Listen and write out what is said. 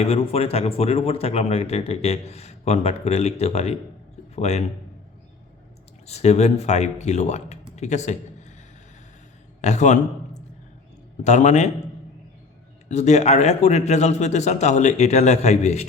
5-এর উপরে থাকে, 4-এর উপরে থাকলে আমরা এটাকে কনভার্ট করে লিখতে পারি 0.75 কিলোওয়াট, ঠিক আছে? এখন তার মানে যদি আর অ্যাকুরেট রেজাল্ট পেতে চান, তাহলে এটা লেখাই বেস্ট।